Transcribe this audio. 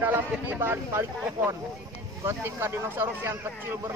Dalam di balik pohon. Ketika dinosaurus yang kecil.